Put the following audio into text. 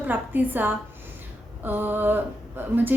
प्राप्तीचा म्हणजे.